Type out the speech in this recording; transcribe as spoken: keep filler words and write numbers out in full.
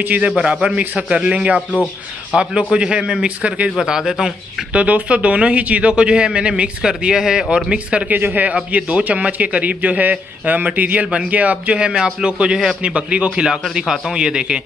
चीज़ें बराबर मिक्स कर लेंगे आप लोग। आप लोग को जो है मैं मिक्स करके बता देता हूँ। तो दोस्तों दोनों ही चीज़ों को जो है मैंने मिक्स कर दिया है और मिक्स करके जो है अब ये दो चम्मच के करीब जो है मटेरियल बन गया। अब जो है मैं आप लोग को जो है अपनी बकरी को खिलाकर दिखाता हूँ। ये देखें।